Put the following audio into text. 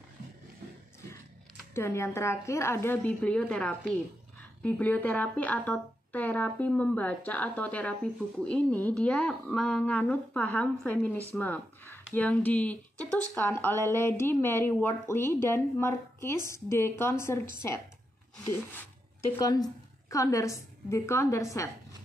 Dan yang terakhir ada biblioterapi. Biblioterapi atau terapi membaca atau terapi buku ini dia menganut paham feminisme yang dicetuskan oleh Lady Mary Wortley dan Marquis de Condorcet. De Condorcet.